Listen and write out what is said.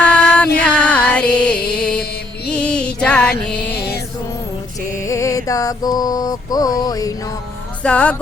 રે, બીજાને શું છે દગો કોઈનો સગો.